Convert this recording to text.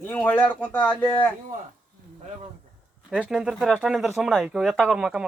ನೀವು ಹೊಳ್ಯಾಡ್ಕೊಂತ ಅಲ್ಲಿ. ಎಷ್ಟು ನಿಂತಿರ್ತೀರಿ ಅಷ್ಟ ನಿಂತ್ರ ಸುಮ್ಮನೆ ಈಗ ಎತ್ತಾಗೋರ್ ಮಕ.